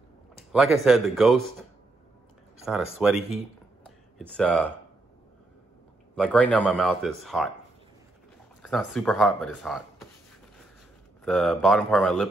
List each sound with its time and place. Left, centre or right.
0.4 s a man's voice: centre
2.6 s a man's voice: centre
3.8 s a sound: centre
6.1 s a man's voice: centre
8.6 s a man's voice: centre
11.2 s a man's voice: centre